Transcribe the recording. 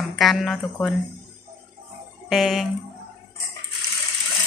ຳກັນເນາະທຸກຄົນ ແປງ.